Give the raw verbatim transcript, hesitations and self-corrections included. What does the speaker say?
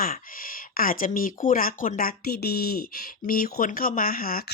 อาจจะมีคู่รักคนรักที่ดี มีคนเข้ามาหา